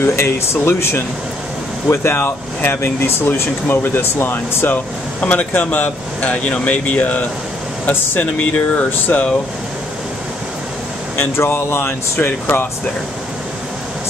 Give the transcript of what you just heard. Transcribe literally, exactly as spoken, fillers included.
A solution without having the solution come over this line. So I'm gonna come up, uh, you know, maybe a, a centimeter or so, and draw a line straight across there.